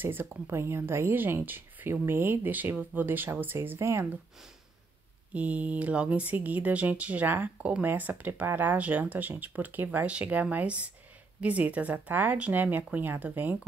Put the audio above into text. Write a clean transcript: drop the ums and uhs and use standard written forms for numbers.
Vocês acompanhando aí, gente, filmei, vou deixar vocês vendo. E logo em seguida a gente já começa a preparar a janta, gente, porque vai chegar mais visitas à tarde, né? Minha cunhada vem.